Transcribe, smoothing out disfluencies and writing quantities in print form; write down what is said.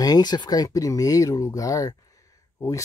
Ficar em primeiro lugar ou em